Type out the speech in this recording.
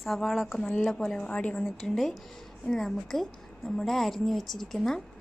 സവാള ഒക്കെ നല്ലപോലെ വാടി വന്നിട്ടുണ്ട്. ഇനി നമുക്ക് നമ്മുടെ അരിഞ്ഞു വെച്ചിരിക്കുന്ന